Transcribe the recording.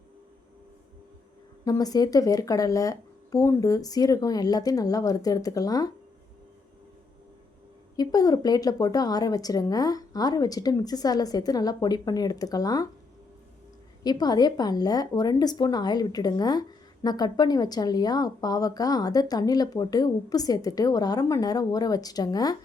நம்ம சேர்த்த வேர்க்கடலை, பூண்டு, சீரகம் எல்லாத்தையும் நல்லா வறுத்து எடுத்துக்கலாம். இப்போ இது ஒரு பிளேட்டில் போட்டு ஆற வச்சுருங்க. ஆற வச்சுட்டு மிக்ஸி சாரில் சேர்த்து நல்லா பொடி பண்ணி எடுத்துக்கலாம். இப்போ அதே பேனில் ஒரு 2 ஸ்பூன் ஆயில் விட்டுடுங்க. நான் கட் பண்ணி வச்சேன் இல்லையா பாவக்காய், அதை தண்ணியில் போட்டு உப்பு சேர்த்துட்டு ஒரு அரை மணி நேரம் ஊற வச்சுட்டேங்க.